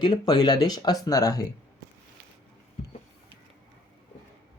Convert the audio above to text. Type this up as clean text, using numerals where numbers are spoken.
पहिला देश असणार आहे.